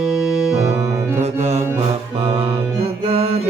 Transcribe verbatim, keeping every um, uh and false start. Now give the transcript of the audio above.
പ ധ ധ പ പ ഗ ഗ.